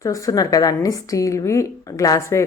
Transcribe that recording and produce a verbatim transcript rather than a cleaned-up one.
చూస్తున్నారు కదా, అన్ని స్టీల్వి, గ్లాస్వే.